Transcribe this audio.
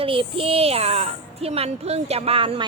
ลีปที่มันเพิ่งจะบานให